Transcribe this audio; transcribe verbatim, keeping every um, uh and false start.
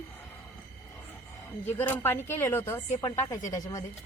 जे गरम पाणी केलेलं होतं ते पण टाकायचे त्याच्यामध्ये.